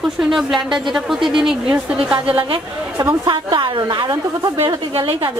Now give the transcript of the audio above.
আকর্ষণীয় ব্লেন্ডার, যেটা প্রতিদিনই গৃহস্থলী কাজে লাগে, এবং ছাড় তো আয়রন তো কোথাও বের হতে গেলেই কাজে।